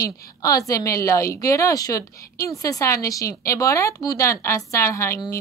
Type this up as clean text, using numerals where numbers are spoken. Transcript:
عازم لایگرا شد. این سه سرنشین عبارت بودند از سرهنگ.